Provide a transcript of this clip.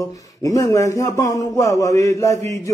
Umẹwaẹn khian ban ne uwa, wa vbe live video.